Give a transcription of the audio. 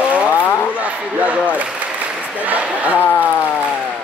Firula, firula. E agora? Ah.